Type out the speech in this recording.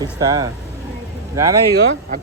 ఇస్తా జానా ఇగో.